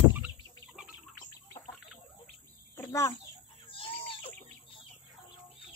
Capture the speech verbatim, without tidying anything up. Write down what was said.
Terbang.